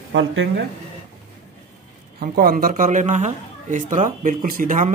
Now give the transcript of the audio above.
पलटेंगे, हमको अंदर कर लेना है इस तरह बिल्कुल सीधा में।